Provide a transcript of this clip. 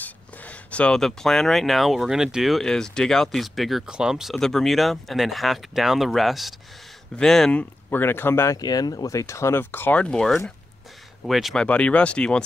So the plan right now, what we're going to do is dig out these bigger clumps of the Bermuda and then hack down the rest. Then we're going to come back in with a ton of cardboard, which my buddy Rusty, once